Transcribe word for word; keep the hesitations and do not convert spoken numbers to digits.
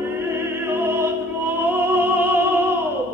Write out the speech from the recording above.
Io trovo.